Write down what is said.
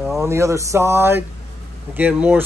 On the other side, again, more